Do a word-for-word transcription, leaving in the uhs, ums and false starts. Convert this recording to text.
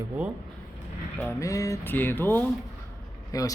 되고, 그 다음에 뒤에도.